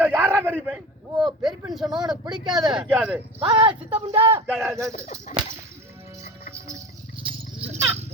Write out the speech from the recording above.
யாரா பெரியப்பன்? ஓ, பெரியப்பன் சொன்னா உனக்கு பிடிக்காது. பிடிக்காது. வா சித்தப்புண்டா. டேய், டேய், டேய்.